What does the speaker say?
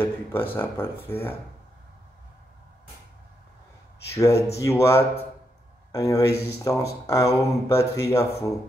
J'appuie pas, ça va pas le faire. Je suis à 10 watts, à une résistance 1 ohm, batterie à fond.